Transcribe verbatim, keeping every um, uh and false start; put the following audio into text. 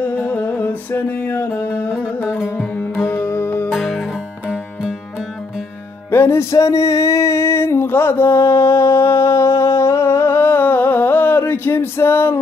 Senin yanında. Beni senin kadar kimse.